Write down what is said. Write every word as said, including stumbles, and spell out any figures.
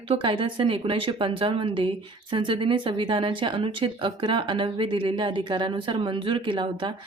तो कायदा सन एकोणीसशे पंचावन्नमध्ये संसदेने संविधानाच्या अनुच्छेद अकरा अन्वये दिलेल्या अधिकारानुसार मंजूर केला होता.